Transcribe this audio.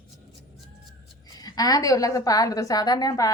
ആദ്യം ഒരു ഗ്ലാസ് പാലെടുത്ത്, സാധാരണ ഞാൻ.